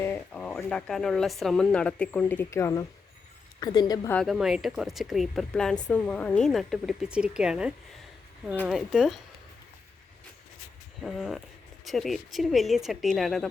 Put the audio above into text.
ഉണ്ടാക്കാനുള്ള ശ്രമം നടത്തിക്കൊണ്ടിരിക്കുകയാണ്. അതിന്റെ ഭാഗമായിട്ട് കുറച്ച് ക്രീപ്പർ പ്ലാന്റ്സും വാങ്ങി നട്ടുപിടിപ്പിച്ചിരിക്കുകയാണ്. ഇത് ചെറിയ ഇച്ചിരി വലിയ ചട്ടിയിലാണ്.